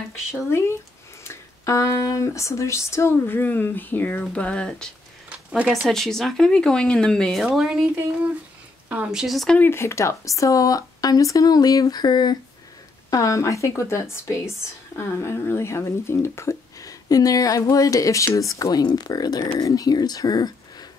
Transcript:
Actually, so there's still room here, but like I said, she's not going to be going in the mail or anything. She's just going to be picked up. So I'm just going to leave her, I think, with that space. I don't really have anything to put in there. I would if she was going further, and here's her.